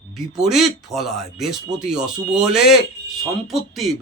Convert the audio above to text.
বিপরীত ফল হয়। বৃহস্পতি অশুভ হলে সম্পত্তি।